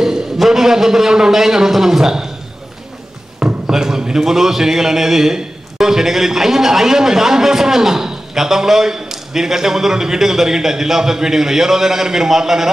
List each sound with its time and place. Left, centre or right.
0.4 s a man's voice: centre
3.3 s a sound: right
3.7 s a man's voice: centre